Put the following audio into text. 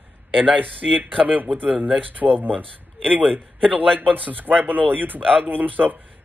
And I see it coming within the next 12 months. Anyway, hit the like button, subscribe on all the YouTube algorithm stuff.